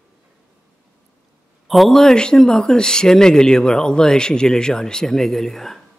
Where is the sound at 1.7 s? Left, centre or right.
Centre.